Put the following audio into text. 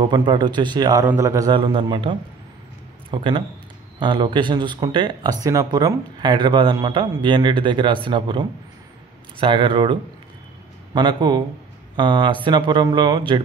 Open plot వచ్చేసి 600 గజాలు ఉందన్నమాట. ఓకేనా. లొకేషన్ చూసుకుంటే హస్తినాపురం, హైదరాబాద్ అనమాట. బిఎన్ రెడ్డి దగ్గర హస్తినాపురం, సాగర్ రోడ్డు. మనకు హస్తినాపురంలో జెడ్.